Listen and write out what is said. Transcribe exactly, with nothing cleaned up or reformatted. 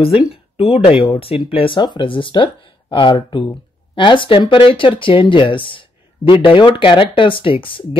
Using two diodes in place of resistor R two. As temperature changes, the diode characteristics